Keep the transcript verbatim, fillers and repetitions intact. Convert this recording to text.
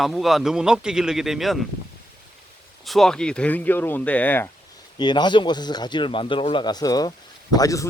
나무가 너무 높게 기르게 되면 수확이 되는 게 어려운데, 이 낮은 곳에서 가지를 만들어 올라가서 가지 수.